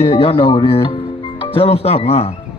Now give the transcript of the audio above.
Y'all know what it is. Tell them stop lying.